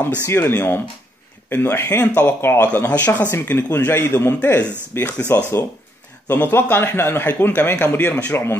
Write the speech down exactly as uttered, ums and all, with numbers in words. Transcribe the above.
عم بصير اليوم انه أحيانا توقعات، لأنه هالشخص يمكن يكون جيد وممتاز باختصاصه، فمتوقع نحن انه حيكون كمان كمدير مشروع ممتاز.